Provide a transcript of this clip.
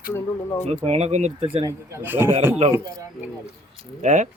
നിങ്ങൾ ഫോണൊക്കെ നിർത്തിച്ചേ, വേറെ. ഏ.